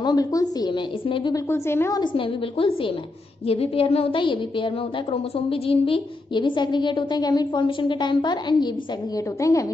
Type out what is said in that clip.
बिल्कुल सेम है, इसमें भी बिल्कुल सेम है और इसमें भी बिल्कुल सेम है। ये भी पेयर में होता है, ये भी पेयर में होता है, क्रोमोसोम भी जीन भी, ये भी सेग्रीगेट होते हैं गैमीट फॉर्मेशन के टाइम पर एंड ये भी सेग्रीगेट होते हैं गैमीट।